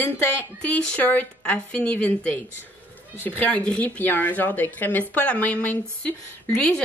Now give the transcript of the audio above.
T-shirt à Fini Vintage. J'ai pris un gris puis un genre de crème, mais c'est pas la même tissu. Lui, je